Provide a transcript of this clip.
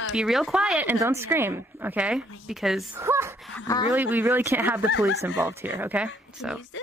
Be real quiet and don't scream, okay? Because we really can't have the police involved here, okay? So.